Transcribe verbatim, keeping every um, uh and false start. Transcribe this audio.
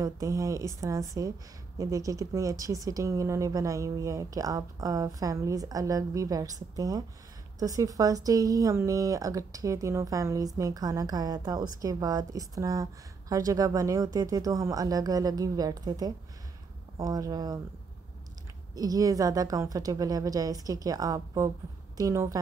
होते हैं इस तरह से। ये देखिए, कितनी अच्छी सिटिंग इन्होंने बनाई हुई है कि आप फैमिलीज़ अलग भी बैठ सकते हैं। तो सिर्फ फ़र्स्ट डे ही हमने इकट्ठे तीनों फैमिलीज़ ने खाना खाया था। उसके बाद इस तरह हर जगह बने होते थे तो हम अलग अलग ही बैठते थे और ये ज़्यादा कंफर्टेबल है बजाय इसके कि आप तीनों।